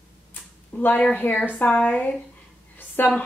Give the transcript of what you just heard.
Lighter hair side, some